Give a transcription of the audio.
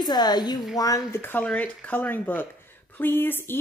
You've won the ColorIt coloring book. Please